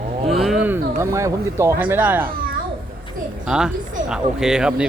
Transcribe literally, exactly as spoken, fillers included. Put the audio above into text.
อืมทำไงผมติดต่อใครไม่ได้อ่ะ ฮะอ่ะโอเคครับนี่